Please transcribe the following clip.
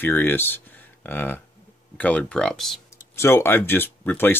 Furious colored props. So I've just replaced